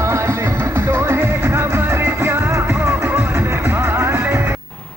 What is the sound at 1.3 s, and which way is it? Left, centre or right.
Music, right.